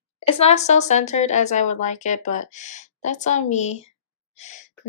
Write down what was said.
It's not so centered as I would like it, but that's on me.